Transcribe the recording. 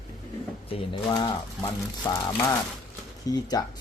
จะเห็นได้ว่ามันสามารถที่จะ